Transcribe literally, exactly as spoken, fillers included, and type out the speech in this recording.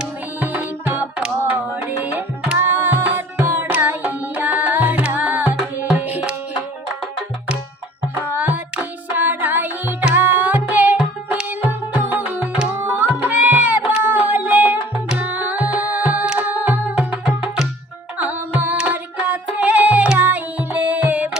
কাপড়ে হাত বাড়াইয়া ডাকে, হাত ইশারাই ডাকে, কিন্তু মুখে বলে না। আমার কাছে আইলে।